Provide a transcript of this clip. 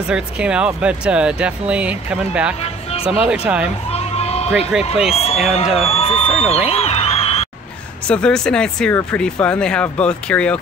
Desserts came out, but definitely coming back some other time. Great, great place. And is it starting to rain? So Thursday nights here are pretty fun. They have both karaoke.